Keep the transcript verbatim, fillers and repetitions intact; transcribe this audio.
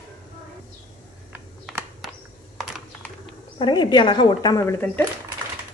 பாருங்கள் எப்படி அழகாக ஒட்டாமல் விழுதுன்ட்டு.